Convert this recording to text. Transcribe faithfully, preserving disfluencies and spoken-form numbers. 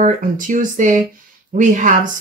On Tuesday, we have.